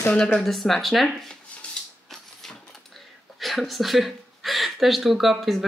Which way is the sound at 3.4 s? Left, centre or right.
Centre.